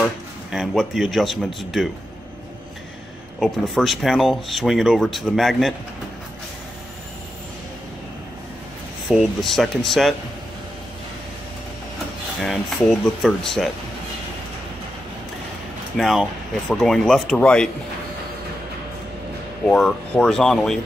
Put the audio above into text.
And what the adjustments do. Open the first panel, swing it over to the magnet, fold the second set, and fold the third set. Now, if we're going left to right or horizontally,